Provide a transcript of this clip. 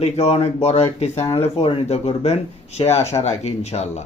অনেক বড় একটি চ্যানেলে পরিণত করবেন, সে আশা রাখি ইনশাআল্লাহ।